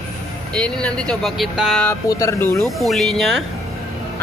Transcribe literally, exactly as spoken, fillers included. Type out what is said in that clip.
Ini nanti coba kita putar dulu pulinya.